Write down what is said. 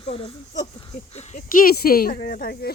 কি হয়েছে?